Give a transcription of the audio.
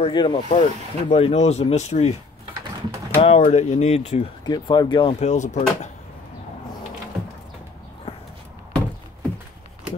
Get them apart. Everybody knows the mystery power that you need to get 5-gallon pails apart.